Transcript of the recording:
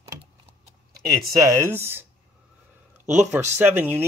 It says, look for 7 unique